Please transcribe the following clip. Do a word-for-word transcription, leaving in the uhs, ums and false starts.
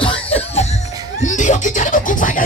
Ndio kijaribu kufanya.